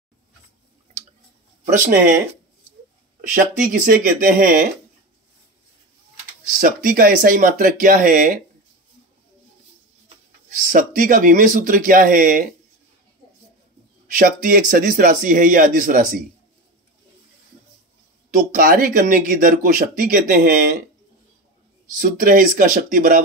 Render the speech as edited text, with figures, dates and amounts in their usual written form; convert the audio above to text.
प्रश्न है, शक्ति किसे कहते हैं? शक्ति का एसआई मात्रक क्या है? शक्ति का विमेय सूत्र क्या है? शक्ति एक सदिश राशि है या अदिश राशि? तो कार्य करने की दर को शक्ति कहते हैं। सूत्र है इसका शक्ति बराबर।